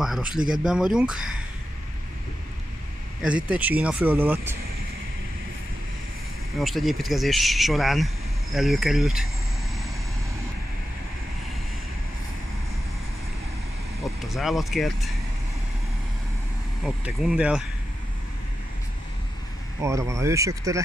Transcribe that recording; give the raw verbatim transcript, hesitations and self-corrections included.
Városligetben vagyunk. Ez itt egy sín a föld alatt. Most egy építkezés során előkerült. Ott az állatkert, ott a Gundel, arra van a Hősök tere.